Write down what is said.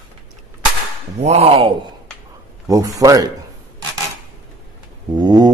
Wow, perfect.